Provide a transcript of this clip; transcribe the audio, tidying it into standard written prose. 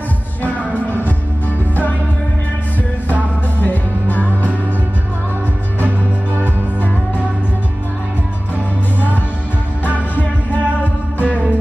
Questions, you find your answers off the page. I can't help it.